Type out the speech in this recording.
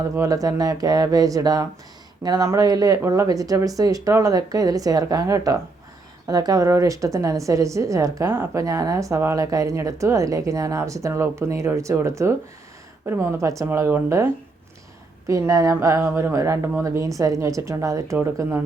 അതുപോലെ തന്നെ ക്യാബേജ് ഇടാം. ഇങ്ങനെ നമ്മുടെ കയ്യിൽ ഉള്ള വെജിറ്റബിൾസ് ഇഷ്ടമുള്ളതൊക്കെ ഇതിൽ ചേർക്കാം കേട്ടോ. അതൊക്കെ അവരവരുടെ ഇഷ്ടത്തിനനുസരിച്ച് ചേർക്കാം. അപ്പോൾ ഞാൻ സവാളയൊക്കെ അരിഞ്ഞെടുത്തു. അതിലേക്ക് ഞാൻ ആവശ്യത്തിനുള്ള ഉപ്പ് നീരൊഴിച്ച് കൊടുത്തു. ഒരു 3 പച്ചമുളക് കൊണ്ട്. പിന്നെ ഞാൻ ഒരു 2-3 ബീൻസ് അരിഞ്ഞ് വെച്ചിട്ടുണ്ട്, അതിട്ട് കൊടുക്കുന്നുണ്ട്.